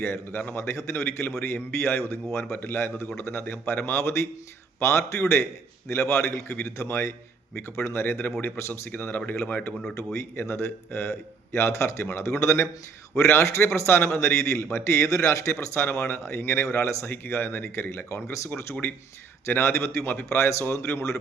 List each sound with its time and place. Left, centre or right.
0.0 s speech: left
0.5 s a man's voice: left
8.9 s speech: left
10.3 s a man's voice: left
19.5 s a man's voice: left